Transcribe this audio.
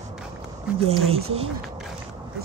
Về.